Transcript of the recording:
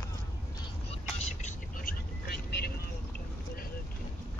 Ну, вот в Новосибирске точно, по крайней мере, мало кто им пользуется.